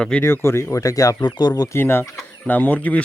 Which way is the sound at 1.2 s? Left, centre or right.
Left.